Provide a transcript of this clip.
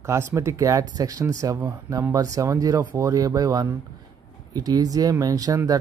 Cosmetic Act section 7 number 704A/1, it is a mention that.